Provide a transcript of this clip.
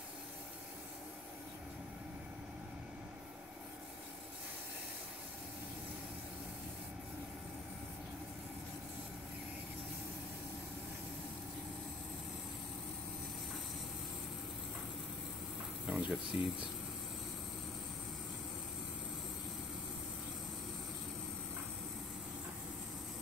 That one's got seeds.